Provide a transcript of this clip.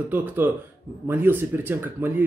Тот, кто молился перед тем, как молился.